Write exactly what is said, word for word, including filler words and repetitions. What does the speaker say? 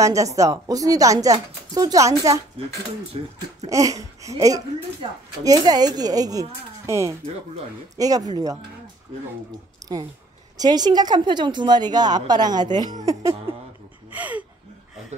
앉았어. 오순이도 앉아. 소주 앉아. 얘 표정이 제일. 애, 얘가 블루죠? 얘가 애기, 애기. 예. 얘가 블루 아니에요? 얘가 블루요. 얘가 오고. 예. 제일 심각한 표정 두 마리가 아빠랑 아들. 아, 그렇구나.